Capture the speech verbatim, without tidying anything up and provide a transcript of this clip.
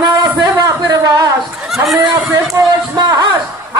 আছে বাপের বাস, সামনে আছে পৌষ মাস।